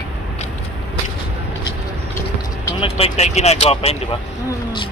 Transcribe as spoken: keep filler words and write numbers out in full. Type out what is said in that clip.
Nung nagbike tayo, ginagawa pa yun, di ba? Mm.